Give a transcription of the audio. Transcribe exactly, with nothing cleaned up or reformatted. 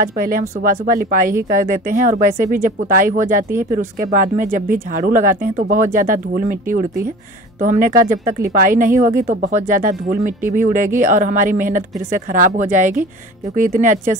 आज पहले हम सुबह सुबह लिपाई ही कर देते हैं। और वैसे भी जब पुताई हो जाती है फिर उसके बाद में जब भी झाड़ू लगाते हैं तो बहुत ज़्यादा धूल मिट्टी उड़ती है। तो हमने कहा जब तक लिपाई नहीं होगी तो बहुत ज़्यादा धूल मिट्टी भी उड़ेगी और हमारी मेहनत फिर से ख़राब हो जाएगी, क्योंकि इतने अच्छे।